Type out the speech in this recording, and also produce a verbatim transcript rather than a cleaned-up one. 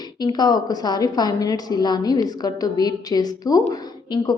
ఇంకా ఒకసారి five minutes ఇలానే విస్కర్తో బీట్ చేస్తూ ఇంకొక.